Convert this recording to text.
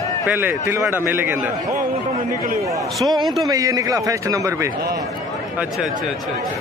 पहले तिलवाड़ा मेले के अंदर 100 ऊँटों में निकले, 100 ऊँटों में ये निकला फर्स्ट नंबर पे। अच्छा अच्छा अच्छा अच्छा।